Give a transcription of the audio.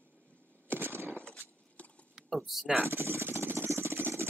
Oh, snap.